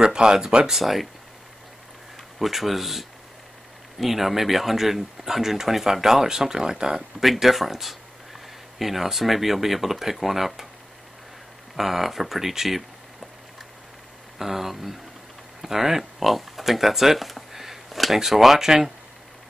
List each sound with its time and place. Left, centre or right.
0.0 s speech: centre
0.7 s speech: centre
2.3 s speech: centre
7.0 s speech: centre
11.7 s speech: centre
14.4 s speech: centre